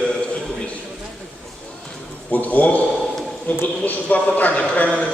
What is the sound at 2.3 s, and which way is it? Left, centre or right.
A man's voice, left.